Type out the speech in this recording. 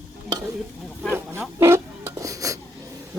มันจะอึดให้บักพร้าวกันเนาะ.